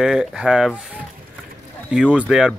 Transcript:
They have used their